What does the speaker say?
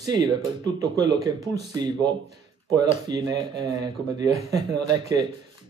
Perché tutto quello che è impulsivo poi alla fine, come dire, non è che